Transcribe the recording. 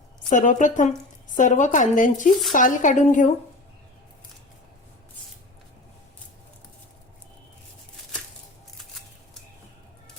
सर्वप्रथम सर्व कांद्यांची साल काढून घेऊ.